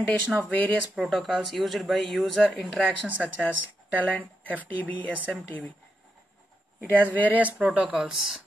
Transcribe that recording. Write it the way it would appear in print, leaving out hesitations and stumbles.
Implementation of various protocols used by user interaction such as Telnet, FTP, SMTP. It has various protocols.